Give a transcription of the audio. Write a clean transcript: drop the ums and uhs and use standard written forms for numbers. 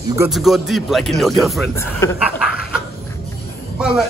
You got to go deep like in your girlfriend. Mama.